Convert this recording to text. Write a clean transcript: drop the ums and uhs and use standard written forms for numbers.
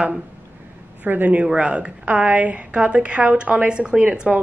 For the new rug. I got the couch all nice and clean. It smells